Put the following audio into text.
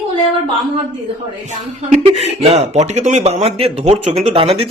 হলে আবার বাম হাত দিয়ে ধরে, ডান হাত। না, পটিকে তুমি বাম হাত দিয়ে ধরছো, কিন্তু ডান হাত দিয়ে।